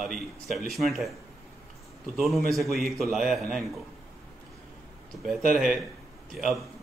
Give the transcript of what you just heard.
हमारी इस्टेब्लिशमेंट है, तो दोनों में से कोई एक तो लाया है ना इनको। तो बेहतर है कि अब।